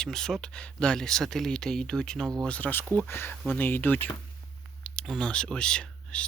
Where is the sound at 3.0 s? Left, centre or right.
Left.